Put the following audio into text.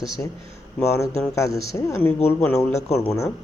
আছে বা অনেক ধরনের কাজ আছে, আমি বলবো না, উল্লেখ করবো না।